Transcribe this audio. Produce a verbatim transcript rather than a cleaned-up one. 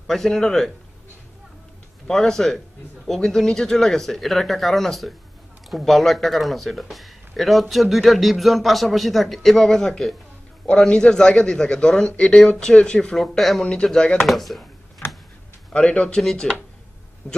পাইছেন এটারে? পাওয়া গেছে? ও কিন্তু নিচে চলে গেছে। এটার একটা কারণ আছে, খুব ভালো একটা কারণ আছে। এটা এটা হচ্ছে দুইটা ডিপ জোন পাশাপাশি থাকে, এভাবে থাকে, ওরা নিজের জায়গা দিয়ে থাকে। ধরুন এটাই হচ্ছে সেই ফ্লোরটা, এমন নিচের জায়গা দিয়ে আছে, আর এটা হচ্ছে নিচে।